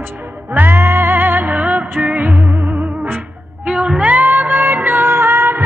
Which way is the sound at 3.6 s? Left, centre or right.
Right.